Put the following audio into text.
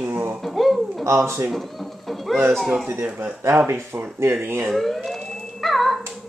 Will obviously let us go through there, but that'll be for near the end.